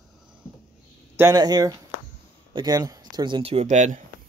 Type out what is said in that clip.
Dinette here, again, turns into a bed.